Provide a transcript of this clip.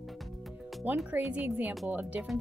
One crazy example of different